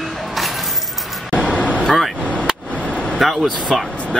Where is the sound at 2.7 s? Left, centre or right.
Left.